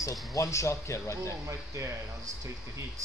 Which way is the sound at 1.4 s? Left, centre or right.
Right.